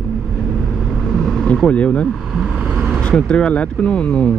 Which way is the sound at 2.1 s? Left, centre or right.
Centre.